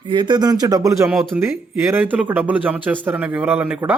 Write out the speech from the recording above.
ఏ తేదీ నుంచి డబ్బులు జమ అవుతుంది, ఏ రైతులకు డబ్బులు జమ చేస్తారనే వివరాలన్నీ కూడా.